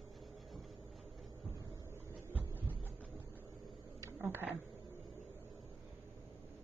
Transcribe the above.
Okay.